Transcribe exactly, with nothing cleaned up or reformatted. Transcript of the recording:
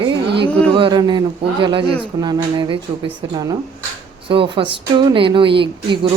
ఈ గురువారం నేను పూజ ఎలా చేసుకున్నాను అనేది చూపిస్తున్నాను. సో ఫస్ట్ నేను ఈ ఈ గురు.